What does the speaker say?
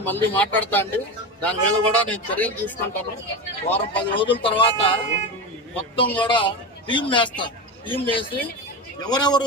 మళ్ళీ మాట్లాడతా అండి. దాని మీద కూడా నేను చర్యలు తీసుకుంటాను. వారం 10 రోజుల తర్వాత మొత్తం కూడా టీం వేస్తాను. టీం వేసి ఎవరెవరు.